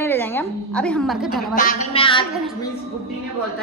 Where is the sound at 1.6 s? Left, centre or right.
Centre.